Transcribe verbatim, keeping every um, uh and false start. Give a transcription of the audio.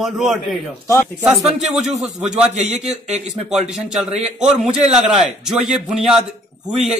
Road पे। Suspend के वजूहात यही है कि एक इसमें पॉलिटिशियन चल रही है और मुझे लग रहा है जो ये बुनियाद हुई है।